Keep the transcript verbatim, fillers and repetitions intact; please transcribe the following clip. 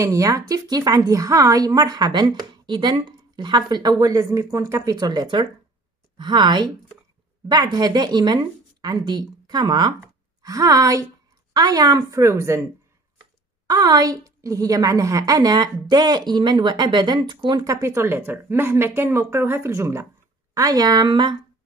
الثانية كيف كيف عندي hi مرحبا، إذا الحرف الأول لازم يكون capital letter، hi. بعدها دائما عندي comma، hi I am frozen. I اللي هي معناها أنا دائما وأبدا تكون capital letter مهما كان موقعها في الجملة. I am.